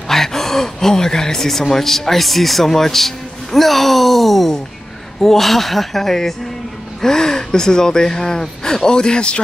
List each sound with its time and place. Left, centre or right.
0.1 s speech: centre